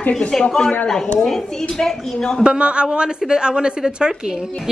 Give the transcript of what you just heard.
Take the stuffing out of the hole. Y se sirve y no. But Mom, I want to see the turkey.